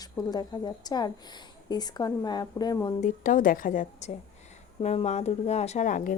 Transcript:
ফুল দেখা যাচ্ছে, আর ইস্কন মায়াপুরের মন্দিরটাও দেখা যাচ্ছে, মা দুর্গা আসার আগের।